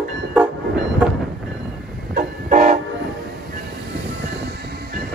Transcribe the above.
(no speech)